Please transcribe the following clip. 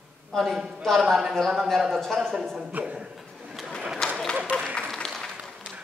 अनि तार मार्ने बेलामा मेरा त छोराछोरी छन्, के गर्ने?